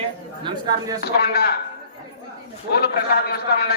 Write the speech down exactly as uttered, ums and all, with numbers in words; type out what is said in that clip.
నమస్కారం చేసుకోండి. పూలు ప్రసాదం ఇస్తా.